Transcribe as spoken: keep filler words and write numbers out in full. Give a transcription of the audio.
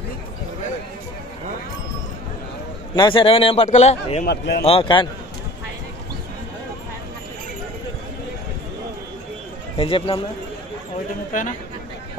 నమస్తే. ఏమైనా ఏం పట్టుకోలే? ఏం పట్టుకోలే. కానీ ఏం చెప్పినా? ఒకటి ముప్పైనా.